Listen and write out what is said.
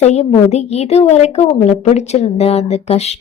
செய்யும்போது இது வரைக்கும் உங்களை பிடிச்சிருந்த அந்த கஷ்டம்.